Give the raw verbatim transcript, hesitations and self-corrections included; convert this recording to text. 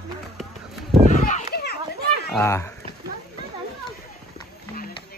À.